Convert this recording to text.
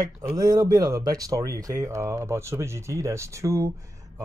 A little bit of a backstory, okay, about SuperGT. There's two